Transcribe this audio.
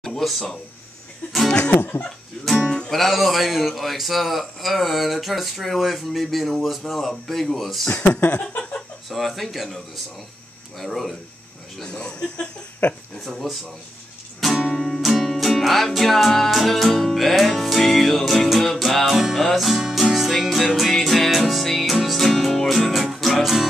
A wuss song. But I don't know if I even, like, so, alright, I try to stray away from me being a wuss, but I'm a big wuss. So I think I know this song. I wrote it. I should know it. It's a wuss song. I've got a bad feeling about us. This thing that we have seems like more than a crush.